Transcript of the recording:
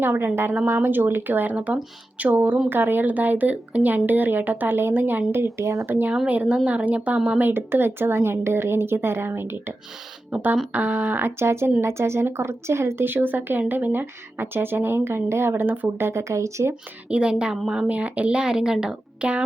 അവിടെ ഉണ്ടായിരുന്നു. മാമൻ ജോലിക്ക് പോയായിരുന്നു. അപ്പം ചോറും കറികളും, അതായത് ഞണ്ട് കറി കേട്ടോ, തലേന്ന് ഞണ്ട് കിട്ടിയായിരുന്നു. അപ്പം ഞാൻ വരുന്നെന്ന് അറിഞ്ഞപ്പോൾ അമ്മാമ്മ എടുത്ത് വെച്ചതാണ് ഞണ്ട് കറി എനിക്ക് തരാൻ വേണ്ടിയിട്ട്. അപ്പം അച്ചാച്ചനുണ്ട്, അച്ചാച്ചന് കുറച്ച് ഹെൽത്ത് ഇഷ്യൂസൊക്കെ ഉണ്ട്. പിന്നെ അച്ചാച്ചനെയും കണ്ട് അവിടെ നിന്ന് ഫുഡൊക്കെ കഴിച്ച്. ഇതെന്റെ അമ്മാമ്മയാണ്. എല്ലാവരും കണ്ടോ.